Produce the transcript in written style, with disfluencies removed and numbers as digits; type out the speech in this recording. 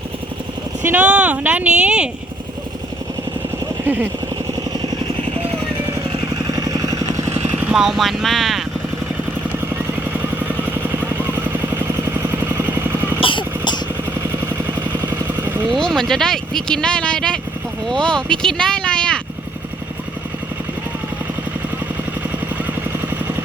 ชิโน่ด้านนี้ เมามันมาก โอ้โห เหมือนจะได้ พี่กินได้อะไรได้ โอ้โห พี่กินได้อะไรอ่ะ